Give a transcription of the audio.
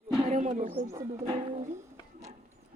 अरे मग डोकं इतकं दुखलं.